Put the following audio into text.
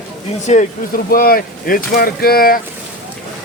321 रुपये, H mark.